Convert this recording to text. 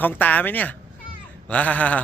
ของตาไหมเนี่ย ว้าว